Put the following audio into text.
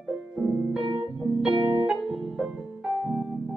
(no speech)